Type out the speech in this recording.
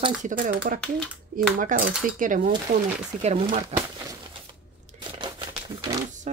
Ganchito que tengo por aquí y un marcador si queremos poner, si queremos marcar. Entonces.